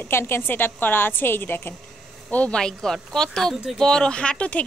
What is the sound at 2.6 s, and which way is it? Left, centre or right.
A woman's voice, centre.